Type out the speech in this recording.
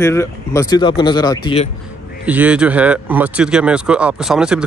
फिर मस्जिद आपको नज़र आती है। ये जो है मस्जिद के, मैं इसको आपको सामने से भी।